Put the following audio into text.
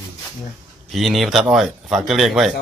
ผีหนีไปตัดอ้อย ฝากแต่เลขไว้